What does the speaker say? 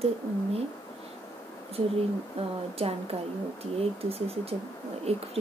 उनमें ज़रूरी जानकारी होती है। एक दूसरे से जब एक।